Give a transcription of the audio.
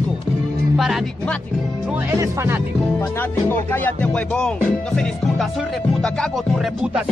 Paradigmático, no eres fanático. Fanático, cállate, huevón. No se discuta, soy reputa, cago tu reputación.